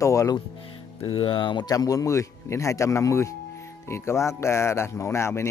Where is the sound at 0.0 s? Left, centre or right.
Left.